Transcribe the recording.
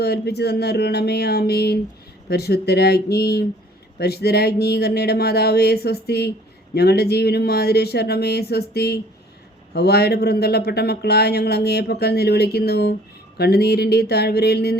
കൽപ്പിച്ചു തന്നരുളണമേ. ആമീൻ. പരിശുദ്ധരാജ്ഞി, പരിശുദ്ധരാജ്ഞി, കരുണയുടെ മാതാവേ സ്വസ്തി. ഞങ്ങളുടെ ജീവനും മാതിരി ശരണമേ സ്വസ്തി. ഹവ്വായുടെ പുറന്തള്ളപ്പെട്ട മക്കളായ ഞങ്ങൾ അങ്ങേ പക്കൽ നിലവിളിക്കുന്നു. കണ്ണുനീരിന്റെ ഈ താഴ്വരയിൽ നിന്ന്.